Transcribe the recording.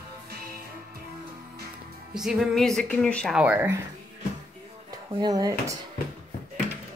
There's even music in your shower. Toilet.